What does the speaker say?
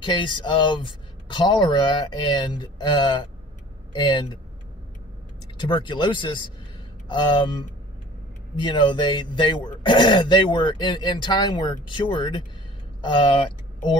Case of cholera and tuberculosis, you know, they were in time were cured, or